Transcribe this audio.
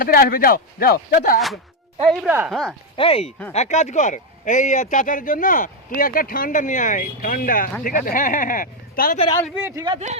তাড়াতাড়ি আসবে, যাও যাও চাচা আসুন। এই ইবরা, হ্যাঁ। এই এক কাজ কর, এই চাচার জন্য তুই একটা ঠান্ডা নিয়ে আয়, ঠান্ডা, ঠিক আছে? হ্যাঁ হ্যাঁ হ্যাঁ, তাড়াতাড়ি আসবি, ঠিক আছে?